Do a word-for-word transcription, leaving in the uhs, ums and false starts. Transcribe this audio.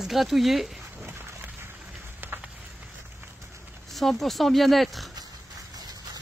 Se gratouiller. cent pour cent bien-être.